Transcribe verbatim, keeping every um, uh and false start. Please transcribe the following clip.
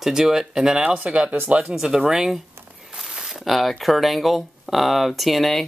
to do it. And then I also got this Legends of the Ring, uh, Kurt Angle, uh, T N A.